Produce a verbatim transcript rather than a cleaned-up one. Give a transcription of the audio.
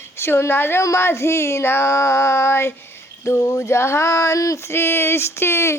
সোনার মদিনায়। দু জাহান সৃষ্টি।